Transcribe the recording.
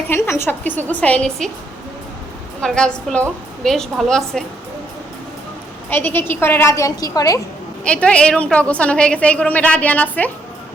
দেখেন আমি সব কিছু গুছাই নিছি, আমার গাছগুলো বেশ ভালো আছে। এইদিকে কি করে রাদিয়ান কি করে, এই তো এই রুমটাও গোছানো হয়ে গেছে। এই রুমে রাদিয়ান আছে।